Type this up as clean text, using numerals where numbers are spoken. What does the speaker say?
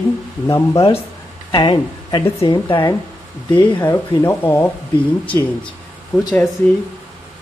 Numbers and at the same time they have pheno of being change. कुछ ऐसी।